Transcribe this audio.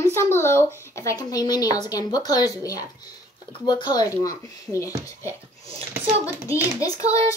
Comment down below if I can paint my nails again. What colors do we have? What color do you want me to pick? So, but this color is